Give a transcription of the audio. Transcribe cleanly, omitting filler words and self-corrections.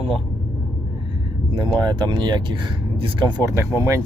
Немає там ніяких дискомфортних моментів.